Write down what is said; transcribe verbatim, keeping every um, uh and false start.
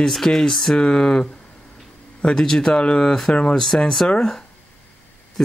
This case, uh, a digital uh, thermal sensor.